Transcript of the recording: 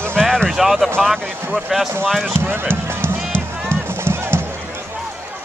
Doesn't matter. He's out of the pocket. He threw it past the line of scrimmage.